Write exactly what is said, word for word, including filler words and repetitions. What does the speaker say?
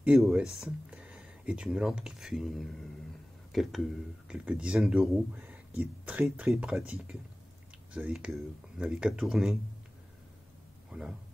E O S est une lampe qui fait une, quelques, quelques dizaines d'euros, qui est très très pratique. Vous savez que vous n'avez qu'à tourner, voilà.